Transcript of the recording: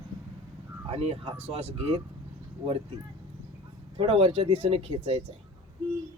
आणि हा श्वास घेत वरती थोडा वरच्या दिशेने खेचायचा आहे.